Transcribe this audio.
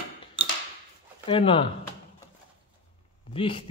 Ένα δίχτυ.